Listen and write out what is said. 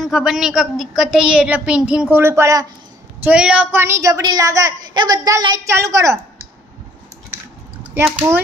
ખબર નહીં કંઈક દિક્કત થઈ એટલે પિનથી ખોલવું પડે. જોઈ લો કોની જબરી લાગે. એ બધા લાઈટ ચાલુ કરો. લે ખોલ.